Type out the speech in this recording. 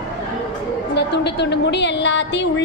இந்த துண்டு துண்டு முடி எல்லாத்தையும்.